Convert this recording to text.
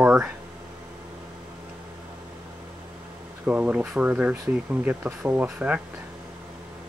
Let's go a little further so you can get the full effect.